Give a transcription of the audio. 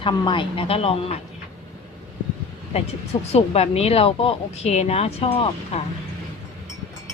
ทำใหม่นะคะลองใหม่ แต่สุกๆแบบนี้เราก็โอเคนะชอบค่ะ